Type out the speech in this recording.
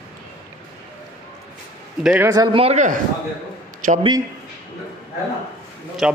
देख रहे सेल्फ मार के चाबी।